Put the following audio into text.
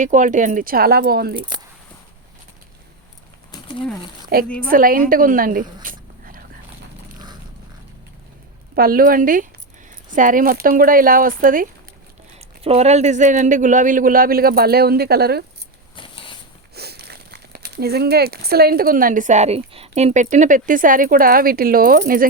Quality అండి, చాలా బాగుంది, ఎక్సలెంట్గా ఉందండి. పళ్ళు అండి. శారీ మొత్తం కూడా ఇలా వస్తుంది. ఫ్లోరల్ డిజైన్ అండి, గులాబీలు గులాబీలుగా భలే ఉంది కలరు. నిజంగా ఎక్సలెంట్గా ఉందండి శారీ. నేను పెట్టిన ప్రతి శారీ కూడా వీటిల్లో నిజంగా.